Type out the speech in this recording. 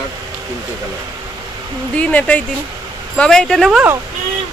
তিনটে কালার। দিন, এটাই দিন। বাবা এটা নেবো?